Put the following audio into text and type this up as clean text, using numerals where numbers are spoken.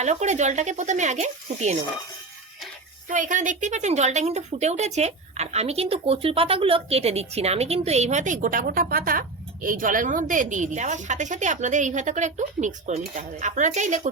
ভালো করে জলটাকে প্রথমে আগে ফুটিয়ে নেব। তো এখানে দেখতেই পাচ্ছেন জলটা কিন্তু ফুটে উঠেছে। আর আমি কিন্তু কচুর পাতাগুলো কেটে দিচ্ছি না, আমি কিন্তু এইভাবেই গোটা গোটা পাতা এই জলের মধ্যে দিয়ে দিই। দেওয়ার সাথে সাথে আপনাদের এইভাবে করে একটু মিক্স করে নিতে হবে। আপনারা চাইলে।